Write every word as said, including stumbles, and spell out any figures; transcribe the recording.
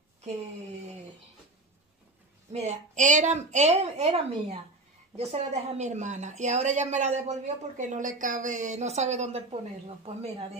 Que, mira, era, era mía. Yo se la dejé a mi hermana y ahora ella me la devolvió porque no le cabe, no sabe dónde ponerlo. Pues mira,